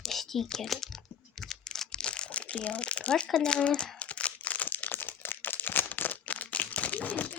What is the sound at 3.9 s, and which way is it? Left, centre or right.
Crumpling, centre.